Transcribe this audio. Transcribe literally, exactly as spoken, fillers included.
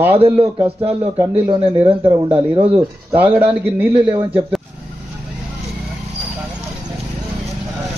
బాధల్లో, కష్టాల్లో, కన్నీల్లోనే నిరంతరం ఉండాలి. ఈరోజు తాగడానికి నీళ్లు లేవని చెప్తున్నారు.